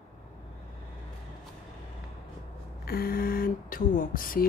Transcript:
And two